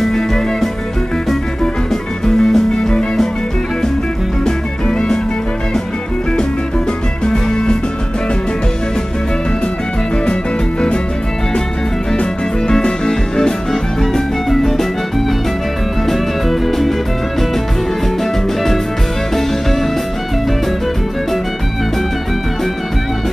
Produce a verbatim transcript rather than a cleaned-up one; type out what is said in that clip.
(no speech)